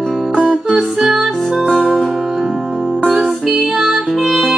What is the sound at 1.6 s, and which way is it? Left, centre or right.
Music, centre.